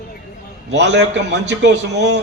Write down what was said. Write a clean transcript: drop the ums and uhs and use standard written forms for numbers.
వాళ్ళ యొక్క మంచి కోసము.